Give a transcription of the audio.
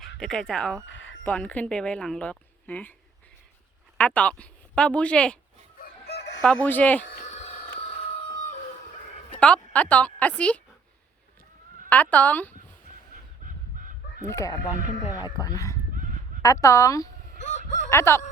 เดี๋ยวไก่จะเอาบอลขึ้นไปไว้หลังรถนะ Attends, pas bouger, pas bouger. Stop, attends, assis. Attends. นี่ไก่เอาบอลขึ้นไปไว้ก่อนนะ Attends, attends.